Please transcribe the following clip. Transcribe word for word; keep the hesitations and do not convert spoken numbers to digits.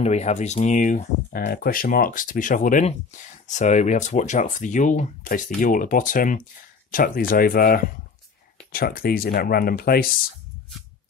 We have these new uh, question marks to be shuffled in. So we have to watch out for the Yule, place the Yule at the bottom, chuck these over, chuck these in at random place.